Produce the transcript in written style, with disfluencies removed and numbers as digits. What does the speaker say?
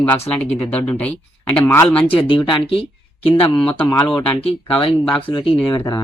Box లాంటి గింత దొడ్డు ఉంటాయి. అంటే మాల్ మంచిగా దిగటానికి, కింద మొత్తం మాల్ పోవటానికి కవరింగ్ బాక్సులు పెట్టి మీద పెడతారు.